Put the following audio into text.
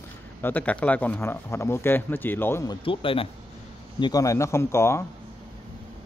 Đó, tất cả các line còn hoạt động ok, nó chỉ lỗi một chút đây này. Như con này nó không có.